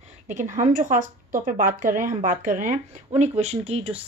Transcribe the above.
लेकिन हम जो ख़ास तौर पर बात कर रहे हैं, हम बात कर रहे हैं उन इक्वेशन की जो।